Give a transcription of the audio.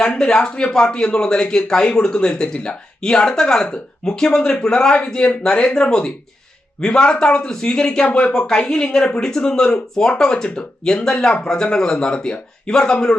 രണ്ട് രാഷ്ട്രീയ പാർട്ടി എന്നുള്ള നിലയ്ക്ക് കൈ കൊടുക്കുന്നതിൽ തെറ്റില്ല. ഈ അടുത്ത കാലത്ത് മുഖ്യമന്ത്രി പിണറായി വിജയൻ നരേന്ദ്രമോദി വിമാനത്താവളത്തിൽ സ്വീകരിക്കാൻ പോയപ്പോൾ കയ്യിൽ ഇങ്ങനെ പിടിച്ചു നിന്നൊരു ഫോട്ടോ വെച്ചിട്ട് എന്തെല്ലാം പ്രചരണങ്ങൾ നടത്തിയ ഇവർ തമ്മിലുള്ള.